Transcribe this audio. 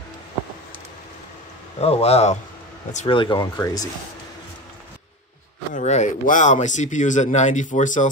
Oh wow, that's really going crazy. All right, wow, my CPU is at 94 cell